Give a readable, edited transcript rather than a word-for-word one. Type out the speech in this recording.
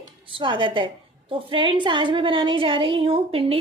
स्वागत है। तो फ्रेंड्स, आज मैं बनाने जा रही हूँ पिंडी।